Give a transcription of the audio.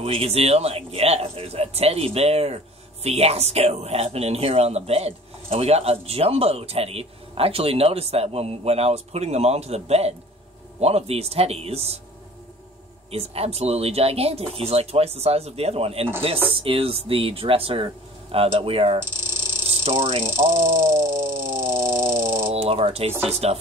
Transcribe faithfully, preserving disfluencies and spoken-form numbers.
We can see, oh my god, there's a teddy bear fiasco happening here on the bed. And we got a jumbo teddy. I actually noticed that when, when I was putting them onto the bed, one of these teddies is absolutely gigantic. He's like twice the size of the other one. And this is the dresser uh, that we are storing all of our tasty stuff.